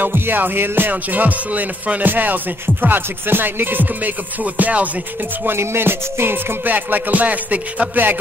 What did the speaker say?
We out here lounging, hustling in front of housing projects. A night niggas can make up to 1,000 in 20 minutes. Fiends come back like elastic. I bag.